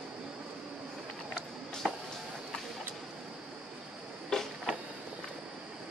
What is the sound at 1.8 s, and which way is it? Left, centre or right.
Walk, right.